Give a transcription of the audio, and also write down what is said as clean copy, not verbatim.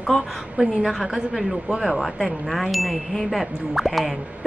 ก็วันนี้นะคะก็จะเป็นลุคว่าแบบว่าแต่งหน้ายังไงให้แบบดูแพง